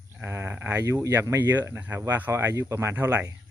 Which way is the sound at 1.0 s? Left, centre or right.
Right.